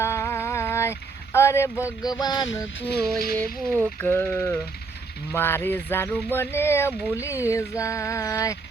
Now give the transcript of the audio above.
અરે ભગવાન, તું એવું કર, મારી જાનું મને ભૂલી જાય.